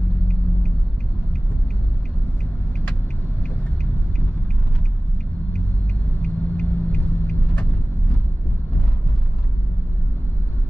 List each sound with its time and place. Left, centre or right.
6.2 s vehicle: centre